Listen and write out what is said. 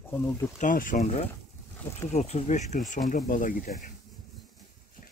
Konulduktan sonra 30-35 gün sonra bala gider.